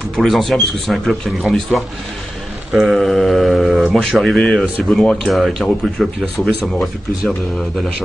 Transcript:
Pour les anciens, parce que c'est un club qui a une grande histoire. Moi, je suis arrivé, c'est Benoît qui a repris le club, qui l'a sauvé. Ça m'aurait fait plaisir d'aller à